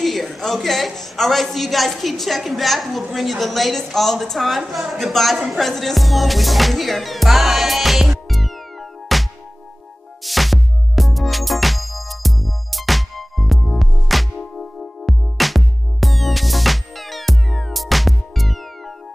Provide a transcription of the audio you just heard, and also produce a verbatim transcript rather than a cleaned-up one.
Here, okay? All right, so you guys keep checking back. We'll bring you the latest all the time. Goodbye from President's School. Wish you were here. Bye.